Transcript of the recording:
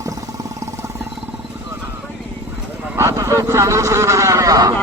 अतिशय चांगली शर्यत बघायला.